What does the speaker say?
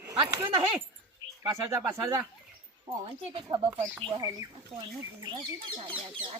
અટક્યું નહીં. પાછળ જા, પાછળ જા. કોણ છે તે ખબર પડતી હલી. આ ફોનમાં ભૂંગળા છે ને ચાલ્યા છે. આ.